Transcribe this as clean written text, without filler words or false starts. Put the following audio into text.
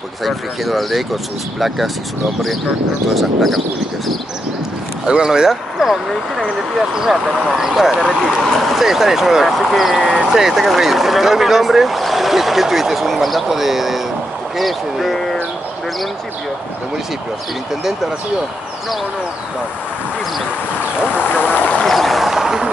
Porque está infringiendo la ley con sus placas y su nombre en todas esas placas públicas. ¿Alguna novedad? No, me dijeron que le pida sus datos nomás y que se retire. Sí, está bien, yo me voy. Así que... Sí, está que reír. Te doy mi nombre. ¿Qué tuviste? ¿Es un mandato de tu jefe? Del municipio. Del municipio. ¿El intendente habrá sido? No, no. No. Kirchner. ¿No? Kirchner.